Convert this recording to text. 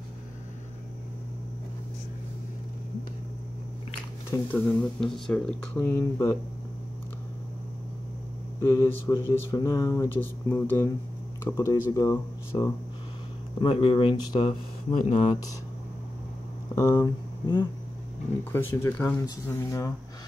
Tank doesn't look necessarily clean, but it is what it is for now. I just moved in a couple days ago, so I might rearrange stuff, might not. Yeah. Any questions or comments, just let me know.